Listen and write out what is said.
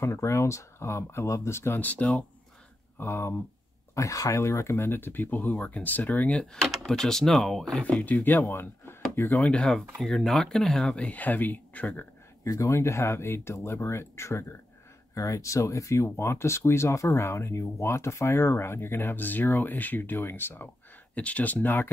Rounds. I love this gun still. I highly recommend it to people who are considering it, but just know if you do get one, you're not going to have a heavy trigger. You're going to have a deliberate trigger. All right, so if you want to squeeze off a round and you want to fire a round, you're going to have zero issue doing so. It's just not